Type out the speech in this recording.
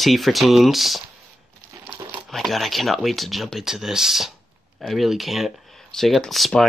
T for Teens. Oh my god, I cannot wait to jump into this. I really can't. So you got the spine.